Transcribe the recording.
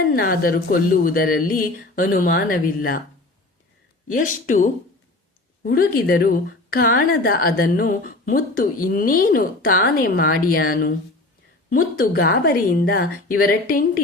ಯಾರನ್ನಾದರೂ ಕೊಲ್ಲುವುದರಲ್ಲಿ ಅನುಮಾನವಿಲ್ಲ. ಎಷ್ಟು ಹುಡುಕಿದರೂ ಕಾಣದ ಅದನ್ನು ಮುತ್ತು ಇನ್ನೇನು ತಾನೇ ಮಾಡಿಯಾನು? ಮುತ್ತು ಗಾಬರಿಯಿಂದ ಇವರ ಟೆಂಟಿನ.